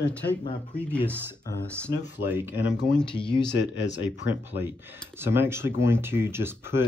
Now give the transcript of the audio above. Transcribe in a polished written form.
I'm going to take my previous snowflake and I'm going to use it as a print plate. So I'm actually going to just put